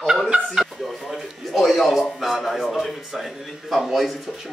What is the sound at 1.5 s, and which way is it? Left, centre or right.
A man's voice, centre.